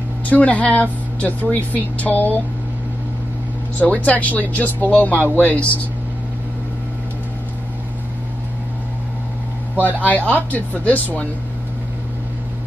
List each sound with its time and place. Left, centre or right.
0.3 s speech: centre
3.8 s speech: centre
10.0 s speech: centre